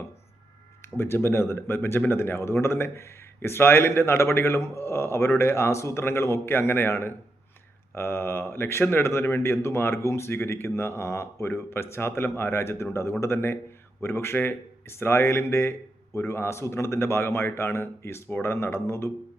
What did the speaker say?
Benjamin Netanyahu. അതുകൊണ്ട് തന്നെ ഇസ്രായേലിന്റെ നടപടികളും അവരുടെ ആസൂത്രണങ്ങളും ഒക്കെ അങ്ങനെയാണ്. ലക്ഷ്യം നേടുന്നതിന് വേണ്ടി എന്തു മാർഗവും സ്വീകരിക്കുന്ന ആ ഒരു പശ്ചാത്തലം ആ രാജ്യത്തിനുണ്ട്. അതുകൊണ്ട് തന്നെ ഒരുപക്ഷെ ഇസ്രായേലിന്റെ ഒരു ആസൂത്രണത്തിന്റെ ഭാഗമായിട്ടാണ് ഈ സ്ഫോടനം നടന്നതും.